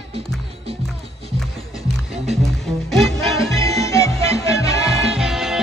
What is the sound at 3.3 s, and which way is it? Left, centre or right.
Music, centre.